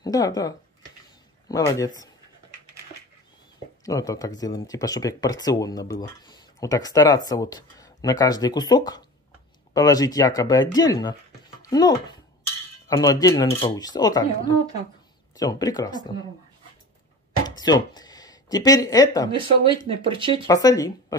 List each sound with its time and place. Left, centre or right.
0.0 s speech: centre
3.8 s speech: centre
15.3 s speech: centre
17.6 s speech: centre
19.3 s speech: centre
20.4 s speech: centre